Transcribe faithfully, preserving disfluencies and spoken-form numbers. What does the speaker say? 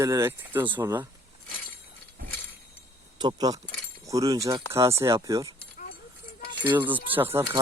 Fideleri ektikten sonra toprak kuruyunca kase yapıyor. Şu yıldız bıçaklar.